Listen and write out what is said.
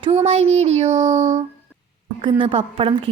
To my video. നമുക്കിന്ന് പപ്പടം.